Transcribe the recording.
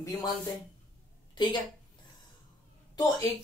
B मानते हैं, ठीक है। तो एक